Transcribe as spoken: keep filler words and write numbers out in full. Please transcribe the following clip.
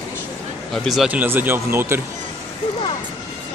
Обязательно зайдем внутрь.